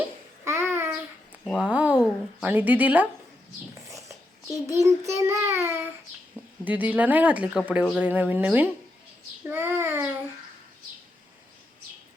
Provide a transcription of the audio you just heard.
हा. वाव. आणि दीदीला? दीदींचे ना. दीदीला नाही घातले कपडे वगैरे नवीन नवीन? नाही.